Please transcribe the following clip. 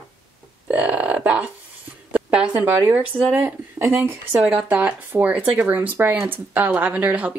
Bath and Body Works, is that it? I think. So I got that for, it's like a room spray and it's lavender to help